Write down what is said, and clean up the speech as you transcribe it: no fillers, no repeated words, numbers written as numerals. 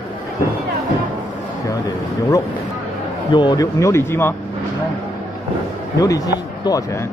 点点牛肉，有牛里脊吗？牛里脊多少钱？